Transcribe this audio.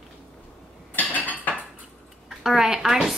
All right, I just